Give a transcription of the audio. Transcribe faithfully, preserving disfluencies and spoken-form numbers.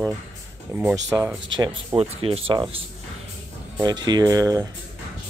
And more socks, Champ Sports Gear socks right here.